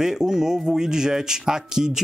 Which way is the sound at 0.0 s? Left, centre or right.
Centre.